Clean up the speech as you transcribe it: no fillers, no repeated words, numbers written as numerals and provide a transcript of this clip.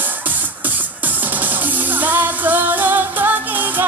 今この時が。